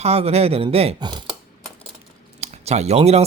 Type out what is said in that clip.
파악을 해야 되는데, 자, 0이랑